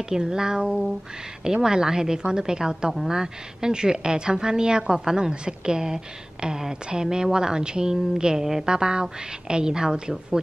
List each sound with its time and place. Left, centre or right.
0.1 s a woman's voice: centre